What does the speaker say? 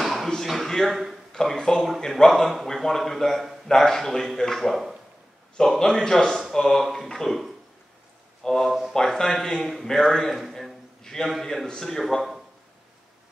Producing it here, coming forward in Rutland. We want to do that nationally as well. So let me just conclude by thanking Mary and GMP and the City of Rutland.